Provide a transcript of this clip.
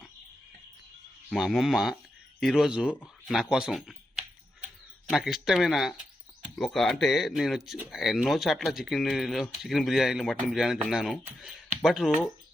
మా అమ్మమ్మ ఈరోజు నా కోసం నాకు ఇష్టమైన ఒక, అంటే నేను ఎన్నో చోట్ల చికెన్ బిర్యానీలు, మటన్ బిర్యానీ తిన్నాను. బట్.